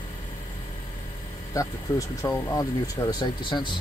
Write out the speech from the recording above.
Adaptive cruise control, all the new Toyota safety sense.